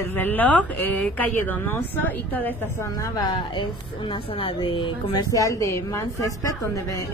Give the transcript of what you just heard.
El reloj, calle Donoso, y toda esta zona es una zona de comercial de Mancésped, donde